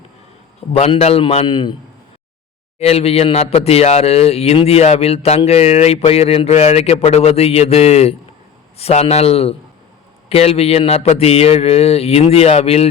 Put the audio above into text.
வண்டல் மண். கேள்வி எண் 46. இந்தியாவில் தங்க இழை பயிர் என்று அழைக்கப்படுவது எது? சணல். கேள்வி எண் 47. இந்தியாவில்